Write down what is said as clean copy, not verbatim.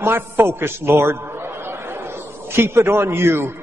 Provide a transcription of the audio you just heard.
My focus, Lord. Keep it on you.